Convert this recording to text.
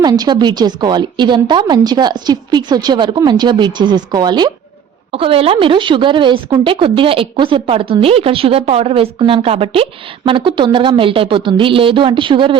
మంచిగా బీట్ చేసుకోవాలి. ఇదంతా మంచిగా స్టిఫ్ పీక్స్ వచ్చే వరకు మంచిగా బీట్ చేసేసుకోవాలి. ఒకవేళ మీరు షుగర్ వేసుకుంటే కొద్దిగా ఎక్కువసేపు పడుతుంది. ఇక్కడ షుగర్ పౌడర్ వేసుకున్నాను కాబట్టి మనకు తొందరగా మెల్ట్ అయిపోతుంది. లేదు అంటే షుగర్